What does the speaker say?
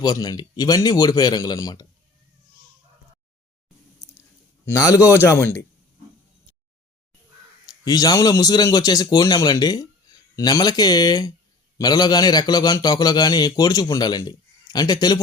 పోతుందండి. ఇవన్నీ ఓడిపోయే రంగులు అనమాట. నాలుగవ జాము అండి. ఈ జాములో ముసుగు రంగు వచ్చేసి కోడి నెమలండి. నెమలకి మెడలో కానీ రెక్కలో కానీ తోకలో కానీ కోడి చూపు ఉండాలండి. అంటే తెలుపు.